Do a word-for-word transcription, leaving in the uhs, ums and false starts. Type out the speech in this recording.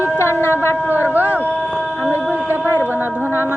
চান না বাটোয়ার গো, আমি বলতে পারবো না ধন।